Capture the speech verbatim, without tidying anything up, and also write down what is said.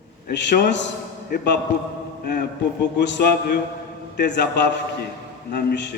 Ksiądz chyba po, e, pobłogosławił te zabawki na mszy.